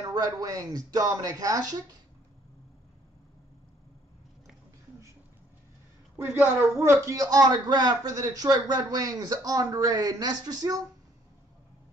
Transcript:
Red Wings, Dominik Hasek. We've got a rookie autograph for the Detroit Red Wings, Andre Nestrasil.